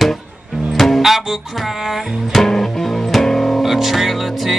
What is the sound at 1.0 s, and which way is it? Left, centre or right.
Music, centre.